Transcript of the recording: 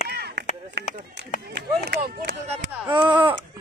Oh.